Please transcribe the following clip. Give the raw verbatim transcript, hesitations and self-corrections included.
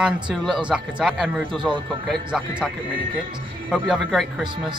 And to Little Zack Attack, Emma who does all the cupcakes, Zack Attack at Mini Kicks. Hope you have a great Christmas.